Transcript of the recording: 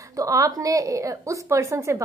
तो आपने उस पर्सन से।